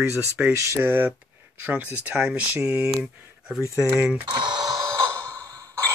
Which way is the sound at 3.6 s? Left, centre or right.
Left.